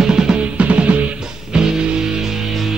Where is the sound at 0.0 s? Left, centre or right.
Centre.